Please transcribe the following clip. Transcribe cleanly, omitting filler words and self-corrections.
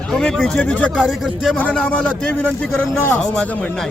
तुम्ही बीजेपीचे कार्यकर्ते म्हणून आम्हाला ते विनंती करेन ना. अहो, माझं म्हणणं आहे.